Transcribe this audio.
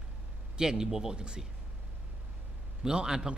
ແຈ້ງຢູ່ບໍ່ ເວົ້າຈັ່ງຊີ້? ເມື່ອເຮົາອ່ານພະຄຳ